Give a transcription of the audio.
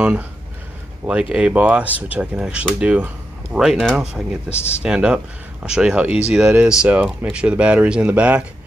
Like a boss, which I can actually do right now if I can get this to stand up. I'll show you how easy that is. So make sure the battery's in the back.